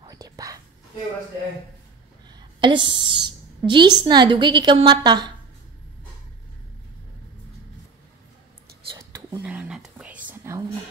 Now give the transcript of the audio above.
O, diba? Alas 10 na, dugay kay kang mata. So, tuon na lang nato, guys. Tanaw na.